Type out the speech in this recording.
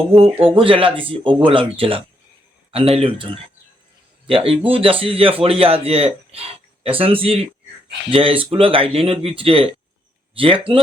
অগু যেলা দিছি, অগু ওলা অইতে লাগবো, আর নাইলে অইতো নায়। তে এগু দেখছি যে পড়িয়া যে এসএমসির যে স্কুলর গাইডলাইনর ভিতরে যে কুনু